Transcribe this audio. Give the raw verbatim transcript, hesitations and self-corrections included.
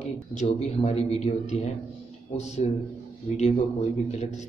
कि जो भी हमारी वीडियो होती है उस वीडियो को कोई भी गलत।